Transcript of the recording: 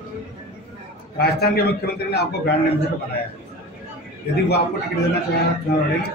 राजस्थान के मुख्यमंत्री ने आपको ब्रांड एम्बेसडर बनाया है, यदि वो आपको टिकट देना चाहे, आप चुनाव लड़ेंगे?